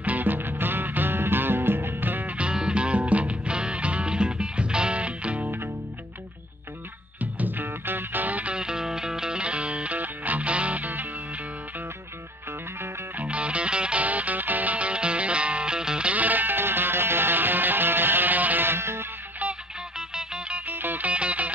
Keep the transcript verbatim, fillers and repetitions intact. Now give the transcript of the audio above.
(no speech)